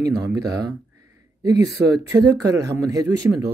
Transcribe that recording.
나옵니다. 여기서 최적화를 한번 해주시면 좋습니다.